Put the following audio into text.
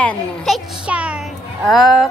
Picture.